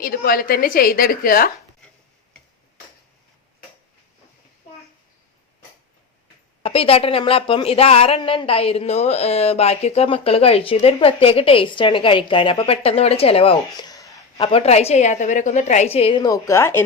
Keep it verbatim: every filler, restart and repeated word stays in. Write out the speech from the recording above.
ഇതുപോലെ തന്നെ ചെയ്തെടുക്കുക. അപ്പൊ ഇതാട്ടോ നമ്മളപ്പം ഇത് ആറെണ്ണം ഉണ്ടായിരുന്നു, ബാക്കിയൊക്കെ മക്കൾ കഴിച്ചു. ഇതൊരു പ്രത്യേക ടേസ്റ്റാണ് കഴിക്കാൻ. അപ്പൊ പെട്ടെന്ന് ഇവിടെ ചിലവാകും. അപ്പോൾ ട്രൈ ചെയ്യാത്തവരൊക്കെ ഒന്ന് ട്രൈ ചെയ്ത് നോക്കുക.